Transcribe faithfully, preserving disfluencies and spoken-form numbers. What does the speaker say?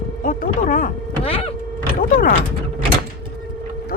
어, 또 돌아. 왜? 또 돌아.